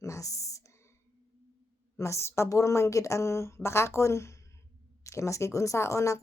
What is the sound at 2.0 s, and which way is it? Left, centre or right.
A woman's voice, left.